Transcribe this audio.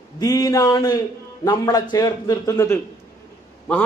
ദീനാണ് നമ്മളെ ചേർത്ത് നിർത്തുന്നത്.